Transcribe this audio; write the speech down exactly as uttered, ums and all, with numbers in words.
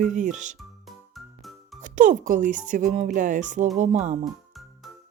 Вірш. Хто в колисці вимовляє слово "мама"?